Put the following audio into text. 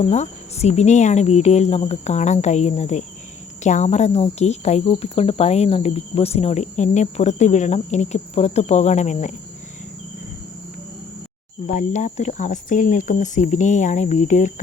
സിബിനെയാണ് വീഡിയോയിൽ നമുക്ക് കാണാൻ കഴിയുന്നത്. ക്യാമറ നോക്കി കൈകൂപ്പിക്കൊണ്ട് പറയുന്നുണ്ട് ബിഗ് ബോസിനോട്, എന്നെ പുറത്തു വിടണം, എനിക്ക് പുറത്തു പോകണമെന്ന്. വല്ലാത്തൊരു അവസ്ഥയിൽ നിൽക്കുന്ന സിബിനെയാണ് വീഡിയോയിൽ.